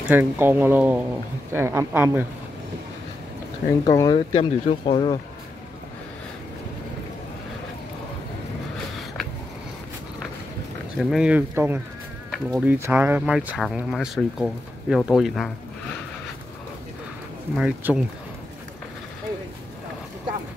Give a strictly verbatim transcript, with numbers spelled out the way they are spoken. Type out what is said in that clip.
天光嘅咯，真係啱啱嘅。天光嗰啲點就出開咯。前面有檔啊，羅厘茶賣橙賣水果，有多人下，賣粽。